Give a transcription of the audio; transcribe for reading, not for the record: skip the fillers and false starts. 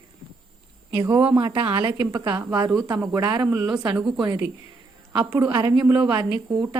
యెహోవా మాట ఆలకింపక వారు తమ గుడారములలో సణుగుకొనిరి. అప్పుడు అరణ్యములో వారిని కూట.